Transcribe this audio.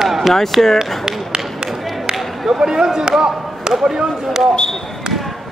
ナイス。残り45、残り45。